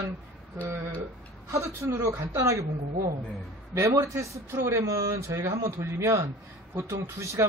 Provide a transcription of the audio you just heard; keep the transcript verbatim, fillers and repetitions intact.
그 하드툰으로 간단하게 본 거고 네. 메모리 테스트 프로그램은 저희가 한번 돌리면 보통 두 시간.